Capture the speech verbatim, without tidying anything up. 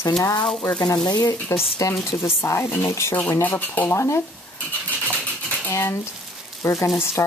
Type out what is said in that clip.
So now we're gonna lay the stem to the side and make sure we never pull on it. And we're gonna start.